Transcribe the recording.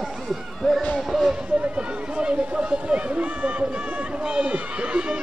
Per la seconda posizione del quarto posto, l'ultimo per le semifinali.